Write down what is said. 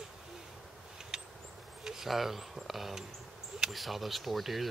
So we saw those 4 deer.